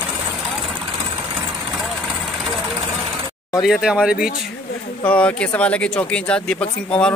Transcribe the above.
और ये थे हमारे बीच केसरवाला के चौकी इंचार्ज दीपक सिंह पवार।